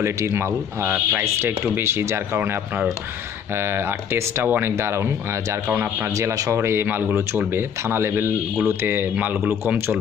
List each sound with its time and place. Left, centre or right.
0.0 s speech: right
3.5 s speech: right
6.1 s speech: right